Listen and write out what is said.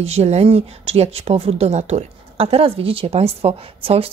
Zieleni, czyli jakiś powrót do natury. A teraz widzicie Państwo coś,